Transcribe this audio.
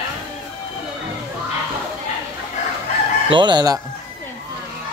ໂລໃດລະ?